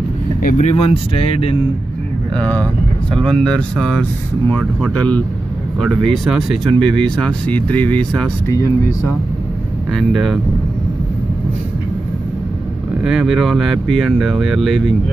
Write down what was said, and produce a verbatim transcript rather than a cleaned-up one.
Everyone stayed in uh, Salvandar sir's hotel, got visas, H one B visa, C three visas, T N visa, and uh, yeah, we're all happy and uh, we are leaving.